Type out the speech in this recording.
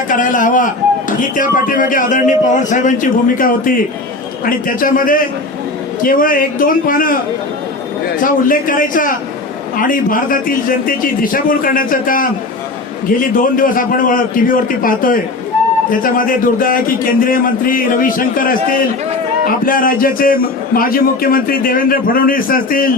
करायला हवा, ही त्या पाठीमागे आदरणीय पवार साहेबांची भूमिका होती. आणि त्याच्यामध्ये केवळ एक दोन पानं चा उल्लेख करायचा आणि भारतातील जनतेची दिशाभूल करण्याचं काम गेली 2 दिवस आपण टीव्हीवरती पाहतोय. त्याच्यामध्ये दुर्दैव की केंद्रीय मंत्री रविशंकर असतील, आपल्या राज्याचे माजी मुख्यमंत्री देवेंद्र फडणवीस असतील.